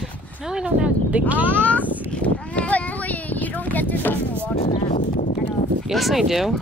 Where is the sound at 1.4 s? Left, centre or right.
Left.